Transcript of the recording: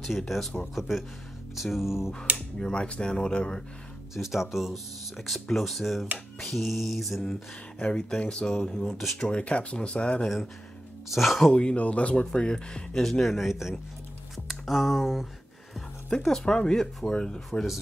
To your desk or clip it to your mic stand or whatever to stop those explosive peas and everything, so you won't destroy your capsule inside, and so, you know, less work for your engineer and everything. I think that's probably it for this.